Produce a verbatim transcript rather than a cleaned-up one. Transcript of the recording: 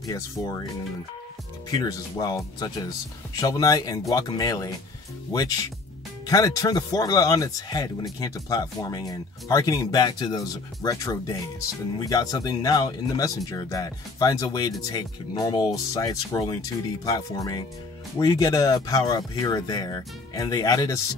P S four and computers as well, such as Shovel Knight and Guacamelee, which kind of turned the formula on its head when it came to platforming and harkening back to those retro days. And we got something now in the Messenger that finds a way to take normal side-scrolling two D platforming where you get a power-up here or there, and they added a